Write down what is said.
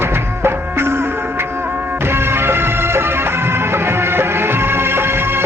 (no speech)